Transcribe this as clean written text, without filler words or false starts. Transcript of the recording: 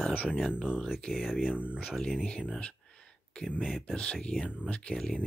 Estado soñando de que había unos alienígenas que me perseguían, más que alienígenas.